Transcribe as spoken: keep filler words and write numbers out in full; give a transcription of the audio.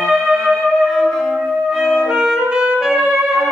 (no speech)